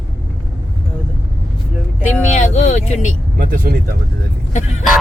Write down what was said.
ಹೌದು. ತಿಮ್ಮಿ ಹಾಗೂ ಚುನ್ನಿ. ಮತ್ತೆ ಸುನೀತಾ ಮಧ್ಯದಲ್ಲಿ.